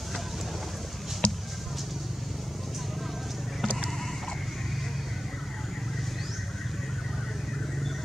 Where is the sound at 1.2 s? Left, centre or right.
Left.